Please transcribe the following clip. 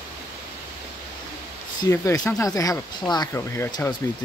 See if they, sometimes they have a plaque over here. It tells me